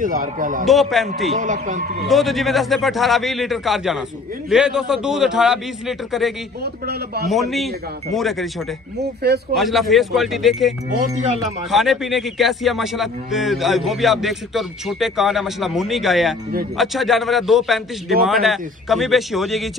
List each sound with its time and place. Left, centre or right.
0.0 s a man's voice: right
0.7 s a man's voice: centre
1.3 s a man's voice: right
2.0 s a man's voice: centre
6.6 s a man's voice: right
7.2 s a man's voice: centre
9.6 s a man's voice: centre
11.7 s a man's voice: centre